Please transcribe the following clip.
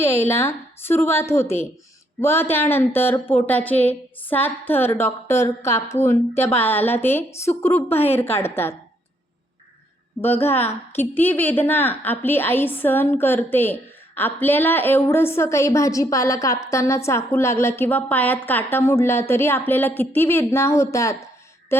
यायला सुरुवात होते व त्यानंतर पोटाचे 7 थर डॉक्टर कापून त्या बाळाला ते सुखरूप बाहेर काढतात. बघा किती वेदना आपली आई सहन करते. आपल्याला एवढंसं काही भाजीपाला कापताना चाकू लागला किंवा पायात काटा मोडला तरी आपल्याला किती वेदना होतात. तर.